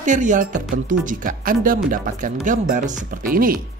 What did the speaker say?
Material tertentu jika Anda mendapatkan gambar seperti ini.